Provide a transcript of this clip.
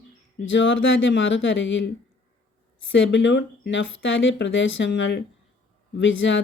ജോർദാന്റെ മറുകരയിൽ Zebulun Naphtali പ്രദേശങ്ങൾ.